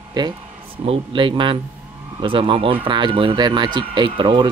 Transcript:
ទេ smooth លេងបានបើសិនបងប្អូនប្រើជាមួយនឹង Red Magic 8 Pro ឬ។